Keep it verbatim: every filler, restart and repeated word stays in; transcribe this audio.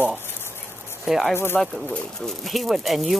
Say, I would like, he would, and you.